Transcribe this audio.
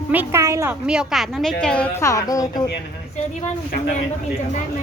ไม่ไกลหรอกมีโอกาสต้องได้เจอขอเบอร์ตัว เจอที่บ้านลุงจำเนียนป้าพินจำได้ไหม